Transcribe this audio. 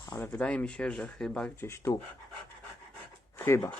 Ale wydaje mi się, że chyba gdzieś tu. Chyba.